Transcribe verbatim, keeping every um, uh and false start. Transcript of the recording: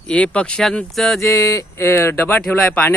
हे पक्ष्यांचं जे अ, डबा ठेवला आहे पाण्या.